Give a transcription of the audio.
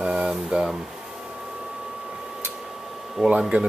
And all I'm going to